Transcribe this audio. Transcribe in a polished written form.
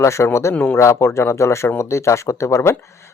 জলাশয়ের মধ্যে, নোংরা আবর্জনা জলাশয়ের মধ্যেই চাষ করতে পারবেন।